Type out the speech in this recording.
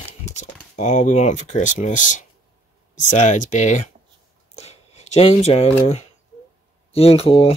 That's all we want for Christmas. Besides Bay. James Reimer. Ian Cole.